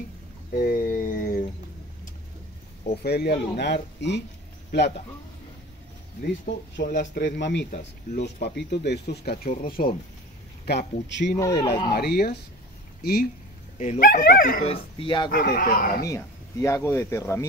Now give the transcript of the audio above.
Ofelia, Lunar y Plata. ¿Listo? Son las tres mamitas. Los papitos de estos cachorros son Capuchino de las Marías y el otro papito es Tiago de Terramía. Tiago de Terramía.